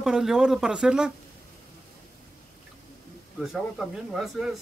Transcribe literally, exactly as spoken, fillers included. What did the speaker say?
Para Leobardo, para hacerla? Le echaba también nueces.